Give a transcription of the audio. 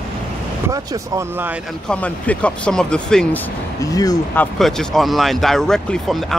Purchase online and come and pick up some of the things you have purchased online directly from the